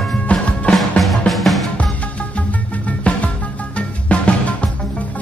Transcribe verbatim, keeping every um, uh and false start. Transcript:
(no speech)